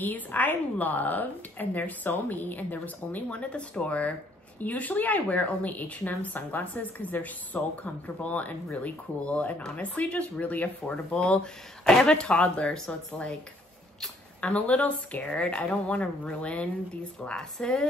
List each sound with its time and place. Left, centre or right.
0.0 s a woman's voice: left
11.8 s speech: centre
12.1 s a woman's voice: centre
14.4 s a woman's voice: left